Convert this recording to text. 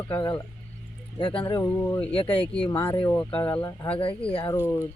ಹೋಗೋಕ್ಕಾಗಲ್ಲ. ಯಾಕಂದರೆ ಹೂವು ಏಕಾಏಕಿ ಮಾರಿ ಹೋಗೋಕ್ಕಾಗಲ್ಲ. ಹಾಗಾಗಿ ಯಾರೂ.